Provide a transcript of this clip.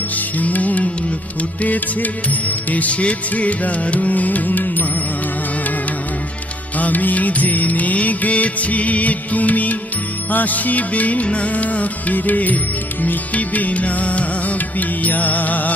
শিমুল ফুটেছে, এসেছে দারুণ মা। আমি জেনে গেছি তুমি আসিবে না ফিরে, মিটিবে না পিয়া।